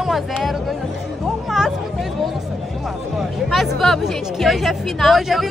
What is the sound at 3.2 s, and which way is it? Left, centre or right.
Speech, centre.